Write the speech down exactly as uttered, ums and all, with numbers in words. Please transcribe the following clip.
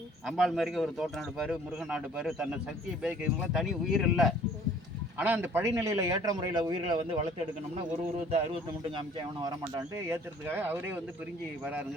அம்பாள் மாதிரிக்கு ஒரு தோற்றம் எடுப்பார், முருகன் எடுப்பார். தன்னை சக்தியை பேய்க்கிறவங்களாம் தனி உயிர் இல்லை. ஆனால் அந்த படிநிலையில் ஏற்ற முறையில் உயிர்களை வந்து வளர்த்து எடுக்கணும்னா ஒரு உருவத்தை அறுபத்தை மட்டும் காமிச்சா எவனும் வரமாட்டான்ட்டு ஏற்றுறதுக்காக அவரே வந்து பிரிஞ்சு வராருங்க.